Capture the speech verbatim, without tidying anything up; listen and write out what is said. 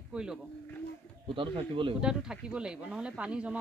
কৰি ল'ব। ফুটাটো থাকিব লাগিব। ফুটাটো থাকিব লাগিব, নহ'লে পানী জমা।